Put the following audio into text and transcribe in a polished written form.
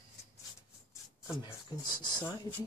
American Society.